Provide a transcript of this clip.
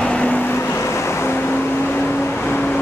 (no speech)